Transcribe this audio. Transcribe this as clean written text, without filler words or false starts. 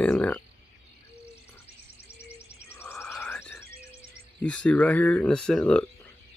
In that. You see right here in the center, look.